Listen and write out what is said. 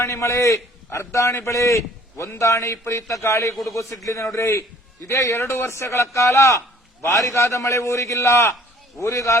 ಮಳೆ, ಅರ್ಧಾಣಿ ಬೆಳೆ, ಒಂದಾಣಿ ವಿಪರೀತ ಗಾಳಿ ಗುಡುಗು ಸಿಡ್ಲಿದೆ ನೋಡ್ರಿ. ಇದೇ 2 ವರ್ಷಗಳ ಕಾಲ ಬಾರಿಗಾದ ಮಳೆ ಊರಿಗಿಲ್ಲ, ಊರಿಗಾದ.